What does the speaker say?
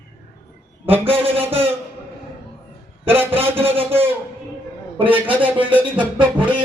धमकावलं जातं, त्याला त्रास दिला जातो, पण एखाद्या बिल्डरनी फक्त पुढे.